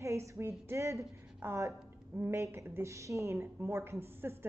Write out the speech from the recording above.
Case, we did make the sheen more consistent.